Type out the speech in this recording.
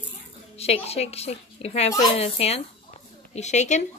Shake, shake, shake. You trying to put it in his hand? You shaking?